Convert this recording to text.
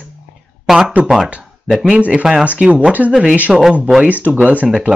Part to part. That means if I ask you what is the ratio of boys to girls in the class,